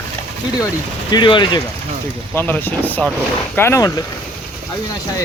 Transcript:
चिडीवाडी. चिडीवाडीचे का? ठीक आहे, 1560 रुपये. काय ना म्हटलं? अविनाश आहे.